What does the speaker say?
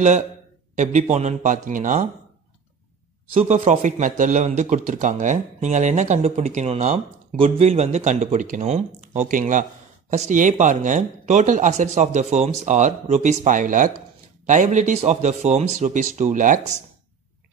எப்படி போடணும்னு பார்த்தீங்கன்னா சூப்பர் ப்ராஃபிட் மெத்தடில் வந்து கொடுத்துருக்காங்க. நீங்கள் அதில் என்ன கண்டுபிடிக்கணும்னா குட்வில் வந்து கண்டுபிடிக்கணும். ஓகேங்களா? ஃபஸ்ட் ஏ பாருங்கள். Total assets of the firms are ₹5 lakh, liabilities of the firms ₹2 lakhs.